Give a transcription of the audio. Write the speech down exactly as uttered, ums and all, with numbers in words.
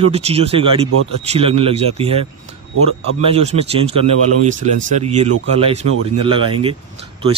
छोटी चीज़ों से गाड़ी बहुत अच्छी लगने लग जाती है। और अब मैं जो इसमें चेंज करने वाला हूँ ये सिलेंसर, ये लोकल है, इसमें ओरिजिनल लगाएंगे तो।